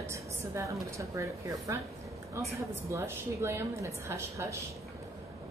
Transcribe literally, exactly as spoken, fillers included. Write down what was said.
So that I'm gonna tuck right up here up front. I also have this blush, SheGlam, and it's Hush Hush.